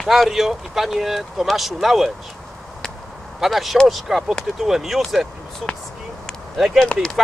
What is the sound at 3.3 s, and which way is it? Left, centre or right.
Speech, centre.